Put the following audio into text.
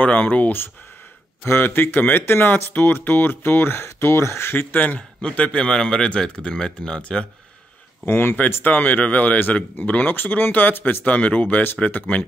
Rūsu. Tika metināts tur, tur, tur, tur, šiten. Nu, te, piemēram, var redzēt, kad ir metināts, ja. Un pēc tam ir vēlreiz ar brunoksu gruntēts, pēc tam ir UBS pretakmeņu.